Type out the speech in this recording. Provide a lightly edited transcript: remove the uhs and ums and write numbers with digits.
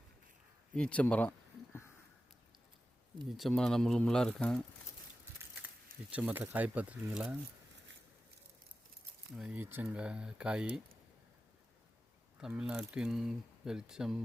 ஈச்சமரம். ஈச்சமரம் நல்லா முள்ளு முள்ளாக இருக்கும். ஈச்சமரத்தில் காய் பார்த்துருக்கீங்களா? ஈச்சங்காய் காய் தமிழ்நாட்டின் வெளிச்சம்.